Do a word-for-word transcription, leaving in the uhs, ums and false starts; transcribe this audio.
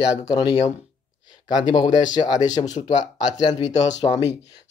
ત્યાગ કરણીયમ. ગાંધી મહોદયस्य આદેશं શ્રુત્વા આશ્ચર્યાન્વિતઃ સ્વામી.